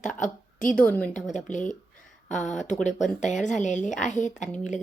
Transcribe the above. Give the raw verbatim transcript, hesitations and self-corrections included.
आता अगदी दोन मिनटामध्ये आपले तुकडे पण तयार झालेले आहेत आणि मी लगेच.